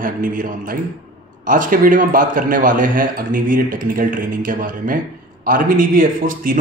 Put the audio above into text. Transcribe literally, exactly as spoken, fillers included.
हैं अग्निवीर ऑनलाइन। आज के वीडियो में बात करने वाले हैं अग्निवीर टेक्निकल ट्रेनिंग के बारे में। Army, navy, air force तीनों।